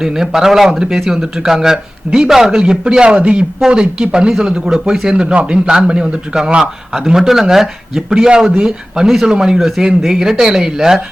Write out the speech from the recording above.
அப்படின்னு பரவலா வந்துட்டு பேசி வந்துட்டு இருக்காங்க. தீபா அவர்கள் எப்படியாவது இப்போதைக்கு பன்னீர்செல்வத்து கூட போய் சேர்ந்துடணும் அப்படின்னு பிளான் பண்ணி வந்துட்டு இருக்காங்களாம். அது மட்டும் இல்லைங்க, எப்படியாவது பன்னீர்செல்வம் அணி கூட சேர்ந்து இரட்டை இலையில